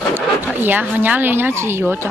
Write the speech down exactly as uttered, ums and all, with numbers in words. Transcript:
Họ ý họ nhá lên nhá chỉ vô cho.